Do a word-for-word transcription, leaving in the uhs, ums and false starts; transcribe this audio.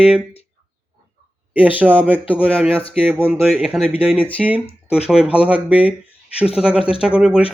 এসব ব্যক্ত করে আমি আজকে পর্যন্ত এখানে বিদায় নিচ্ছি। তো সবাই ভালো থাকবে, সুস্থ থাকার চেষ্টা করবে, পরিষ্কার।